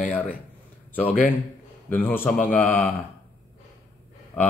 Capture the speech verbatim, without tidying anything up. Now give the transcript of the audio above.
Nangyayari. So again, dun ho sa mga